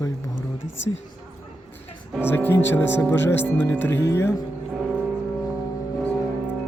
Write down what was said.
Богородиці. Закінчилася Божественна літургія.